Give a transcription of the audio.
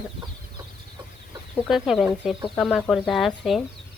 পোকা খাবেনছে, পোকামাকড় যা আছে।